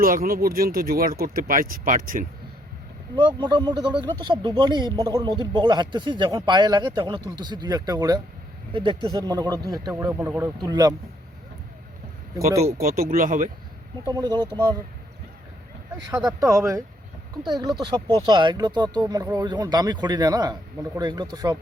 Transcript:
এখনো পর্যন্ত জোগাড় করতে পারছেন? লোক মোটামুটি ধরো এগুলো তো সব ডুবানি, মনে করো নদীর বগলে হাঁটতেছি, যখন পায়ে লাগে তখন তুলতেছি দুই একটা করে। এই দেখতেছেন, মনে করো দুই একটা করে মনে করো তুললাম। কতগুলো হবে? মোটামুটি ধরো তোমার এই 7-8টা হবে। কিন্তু এগুলো তো সব পচা, এগুলো তো মনে করো ওই যখন দামি খড়ি নেয় না, মনে করো এগুলো তো সব।